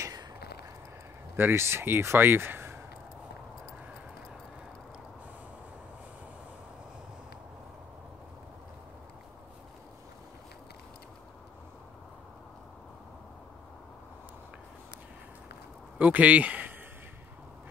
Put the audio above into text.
That is E5. Okay.